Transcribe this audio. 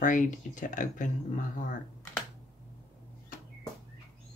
Afraid to open my heart.